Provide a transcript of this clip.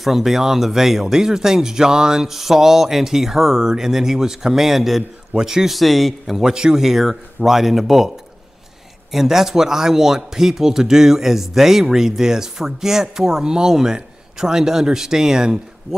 From beyond the veil. These are things John saw and he heard, and then he was commanded, what you see and what you hear, write in the book. And that's what I want people to do as they read this. Forget for a moment trying to understand